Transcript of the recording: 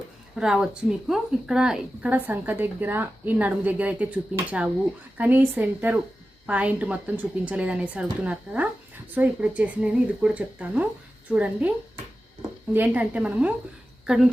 రావచ్చు మీకు. ఇక్కడ సంక దగ్గర, ఈ నడుము దగ్గర అయితే చూపించావు, కానీ సెంటర్ పాయింట్ మొత్తం చూపించలేదు అనేసి అడుగుతున్నారు కదా. సో ఇప్పుడు వచ్చేసి నేను ఇది కూడా చెప్తాను చూడండి. ఇదేంటంటే మనము ఇక్కడ నుంచి